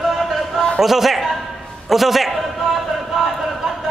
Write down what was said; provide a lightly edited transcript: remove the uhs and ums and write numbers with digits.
押せ押せ押せ押せ。